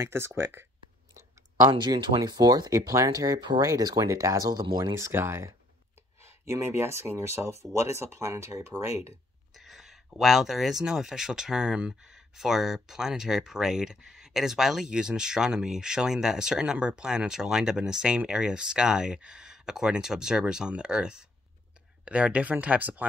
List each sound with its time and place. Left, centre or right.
0.0 s speech: right
1.7 s speech: right
2.7 s speech: right
3.6 s speech: right
4.9 s speech: right
9.6 s speech: centre; by 23.0 s right